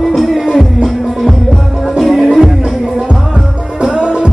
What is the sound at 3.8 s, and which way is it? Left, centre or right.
Music, right.